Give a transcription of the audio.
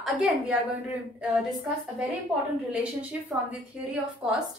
Again, we are going to discuss a very important relationship from the theory of cost.